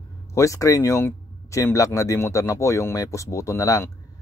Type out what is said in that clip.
Hoist crane, yung chain block na demotor na po, yung may push button na lang.